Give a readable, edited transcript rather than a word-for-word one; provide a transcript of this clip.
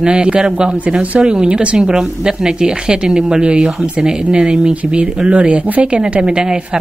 Ne garab goo xam se ne soriwuñu te suñ borom def na ci xeeti ndimbal yooyu yoo xam se ne nee nañ mi ngi ci biir laurier. Bu fekkee ne tamit dangay.